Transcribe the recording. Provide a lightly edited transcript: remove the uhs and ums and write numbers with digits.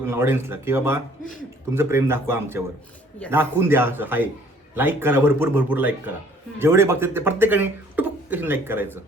ऑडियन्सला की बाबा तुमचं प्रेम दाखवा आमच्यावर. दाखवून द्या असं हाय, लाईक करा, भरपूर भरपूर लाईक करा. जेवढे बघतात ते प्रत्येकाने टुपुक कशी लाईक करायचं.